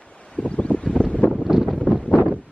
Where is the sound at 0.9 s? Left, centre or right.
Left.